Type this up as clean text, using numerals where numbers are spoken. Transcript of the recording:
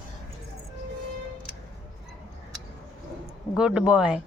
Good boy.